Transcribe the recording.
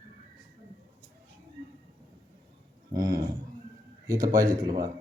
हे तर पाहिजे तुला बाळा.